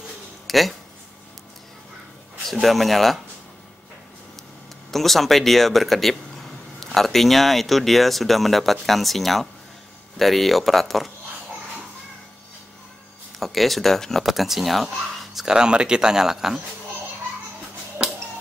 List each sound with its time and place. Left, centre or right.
0.5 s speech: centre
2.4 s speech: centre
4.9 s speech: centre
13.4 s speech: centre
18.0 s music: centre